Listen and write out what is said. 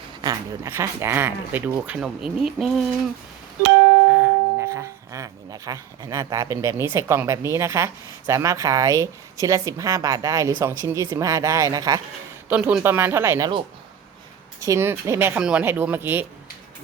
เดี๋ยวนะคะเดี๋ยวไปดูขนมอีกนิดนึง นี่นะคะนี่นะคะหน้าตาเป็นแบบนี้ใส่กล่องแบบนี้นะคะ สามารถขายชิ้นละ15 บาทได้หรือ2ชิ้น25ได้นะคะ ต้นทุนประมาณเท่าไหร่นะลูก ชิ้นที่แม่คำนวณให้ดูเมื่อกี้